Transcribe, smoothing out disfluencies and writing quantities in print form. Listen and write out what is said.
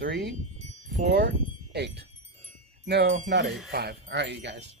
3, 4, 8. No, not 8, 5. All right, you guys.